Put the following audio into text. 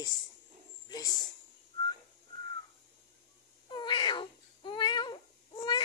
Bless.